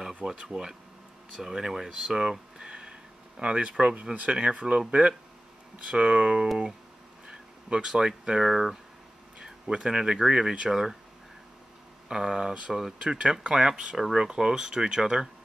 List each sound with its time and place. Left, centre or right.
0.4 s speech: centre
2.6 s speech: right
9.4 s speech: right
10.7 s speech: centre
12.1 s speech: centre